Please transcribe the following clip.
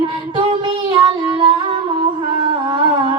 তুমি আল্লাহ মহান।